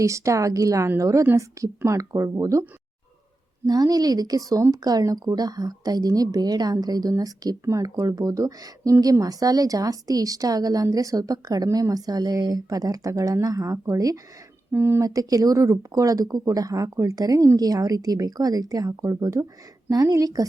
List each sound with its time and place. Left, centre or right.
0.0 s speech: right
3.7 s speech: right
14.7 s speech: right
15.0 s speech: right